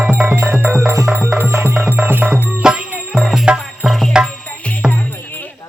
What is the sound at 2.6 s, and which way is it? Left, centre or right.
Music, centre.